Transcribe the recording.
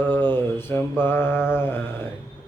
સંભાય.